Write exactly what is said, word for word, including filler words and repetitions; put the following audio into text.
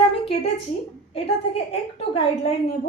আমি কেটেছি, এটা থেকে একটু গাইডলাইন নেব।